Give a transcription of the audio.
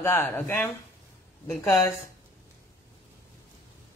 God, okay? Because.